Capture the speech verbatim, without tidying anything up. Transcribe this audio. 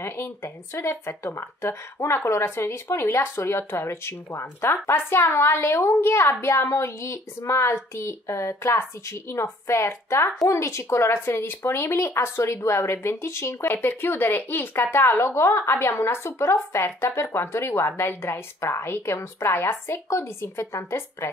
E intenso ed effetto matte. Una colorazione disponibile a soli otto euro e cinquanta. Passiamo alle unghie, abbiamo gli smalti eh, classici in offerta, undici colorazioni disponibili a soli due euro e venticinque. E per chiudere il catalogo abbiamo una super offerta per quanto riguarda il dry spray, che è uno spray a secco disinfettante espresso.